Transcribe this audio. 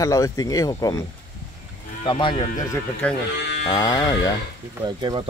Lo distinguís o cómo? Tamaño, el jersey pequeño. Ah, ya. Sí, pues aquí va.